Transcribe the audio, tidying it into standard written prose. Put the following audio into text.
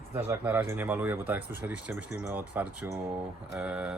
Zderzak na razie nie maluję, bo tak jak słyszeliście, myślimy o otwarciu.